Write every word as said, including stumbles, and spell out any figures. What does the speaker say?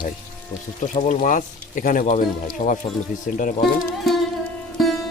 ভাই। তো সুস্থ সবল মাছ এখানে পাবেন ভাই, সবার স্বপ্ন ফিশ সেন্টারে পাবেন।